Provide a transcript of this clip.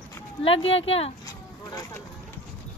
लग गया क्या?